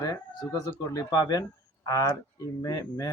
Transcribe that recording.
যোগাযোগ করলে পাবেন। আর এই।